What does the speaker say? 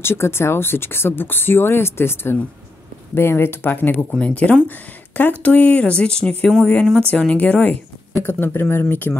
Че като цяло всички са боксьори, естествено. BMW-то пак не го коментирам, както и различни филмови анимационни герои. Като например Мики.